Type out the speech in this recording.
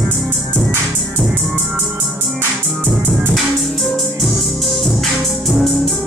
(no speech)